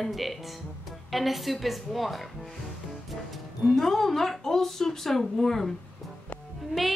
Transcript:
It. And the soup is warm. No, not all soups are warm. Maybe.